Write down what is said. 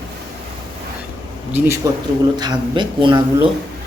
জিনিসপত্রগুলো থাকবে, কোনাগুলো।